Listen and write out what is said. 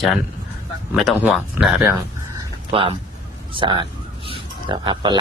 ฉะนั้น ไม่ต้องห่วงนะเรื่อง ความ สะอาด นะครับก็